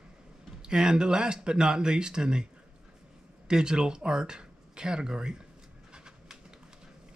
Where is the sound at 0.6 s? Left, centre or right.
Right.